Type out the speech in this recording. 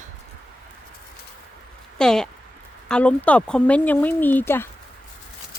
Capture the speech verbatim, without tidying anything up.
แต่ อารมณ์ตอบคอมเมนต์ยังไม่มีจ้ะ